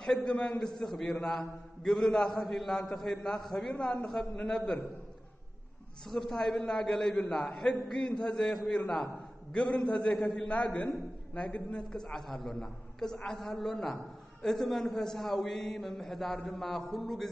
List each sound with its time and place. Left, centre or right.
0.0 s a man's voice: centre
6.0 s a man's voice: centre
10.5 s a man's voice: centre